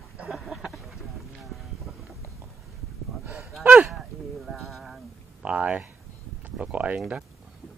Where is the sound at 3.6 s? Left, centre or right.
Right.